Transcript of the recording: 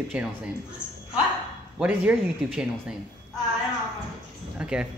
Channel's name? What? What is your YouTube channel's name? I don't know. Okay.